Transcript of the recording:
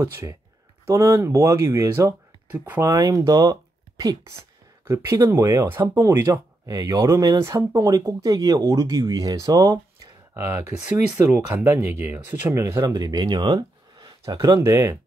스포츠에. 또는 뭐 하기 위해서? To climb the peaks. 그 peak은 뭐예요? 산봉우리죠. 예, 여름에는 산봉우리 꼭대기에 오르기 위해서 그 스위스로 간다는 얘기예요. 수천 명의 사람들이 매년. 자, 그런데.